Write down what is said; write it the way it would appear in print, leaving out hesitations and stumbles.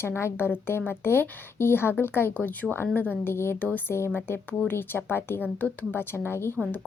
ಚೆನ್ನಾಗಿ ಬರುತ್ತೆ. ಮತ್ತು ಈ ಹಾಗಲಕಾಯಿ ಗೊಜ್ಜು ಅನ್ನದೊಂದಿಗೆ ದೋಸೆ ಮತ್ತು ಪೂರಿ, ಚಪಾತಿಗಂತೂ ತುಂಬ ಚೆನ್ನಾಗಿ.